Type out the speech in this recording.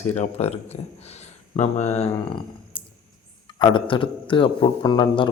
செய்கிறாப்புல இருக்குது. நம்ம அடுத்தடுத்து அப்லோட் பண்ணலான்னு தான்.